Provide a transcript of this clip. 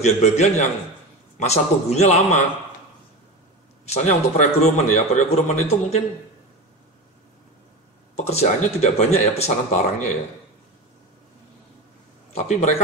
Bagian-bagian yang masa tunggunya lama. Misalnya untuk procurement ya, procurement itu mungkin pekerjaannya tidak banyak ya, pesanan barangnya ya. Tapi mereka